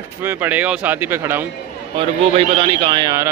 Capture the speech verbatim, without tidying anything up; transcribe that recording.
में पड़ेगा, उस हाथी पे खड़ा हूँ और वो भाई पता नहीं कहाँ है यार।